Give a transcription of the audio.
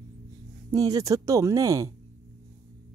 니 이제 젖도 없네.